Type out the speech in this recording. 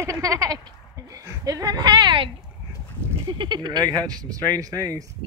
An egg. It's an egg. Your egg hatched some strange things.